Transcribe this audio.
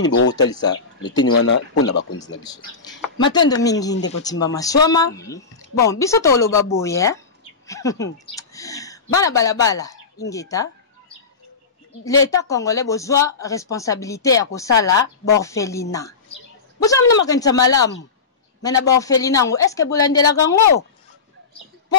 Bokotalisa eteni wana mpona bakonzi na biso? Matondo mingi, ndeko Timba Maswama. Bon, biso toloba boye, bana balabala, ingeta. L'État congolais, bozwa responsabilité ya kosala baorphelinat. Bozwa mino makanisa malamu, mais na baorphelinat yango, est ce que bolandelaka yango? Mpo